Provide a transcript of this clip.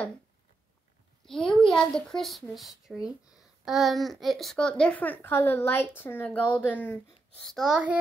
Here we have the Christmas tree. It's got different colored lights and a golden star here.